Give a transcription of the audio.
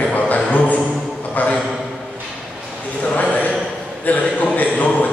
Bảo tàng Louvre ở Paris. Thì chúng ta nói đấy, đây là cái cung điện Louvre.